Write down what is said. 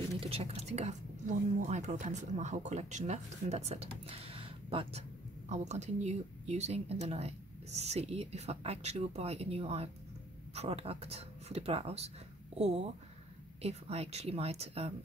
Need to check. I think I have one more eyebrow pencil in my whole collection left, and that's it. But I will continue using, and then I see if I actually will buy a new eye product for the brows, or if I actually might